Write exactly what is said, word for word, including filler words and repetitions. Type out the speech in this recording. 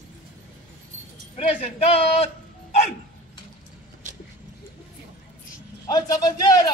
Presentat! Arm! Alza bandiera!